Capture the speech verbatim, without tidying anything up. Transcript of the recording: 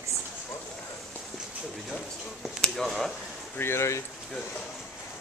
Should be good. How you going, alright? Pretty good, how are you? Good.